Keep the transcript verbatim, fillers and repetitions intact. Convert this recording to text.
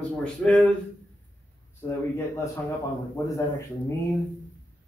More smooth so that we get less hung up on like what does that actually mean.